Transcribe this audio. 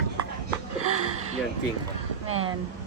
ເລື່ອງຈິງບໍ່? ແມ່ນ.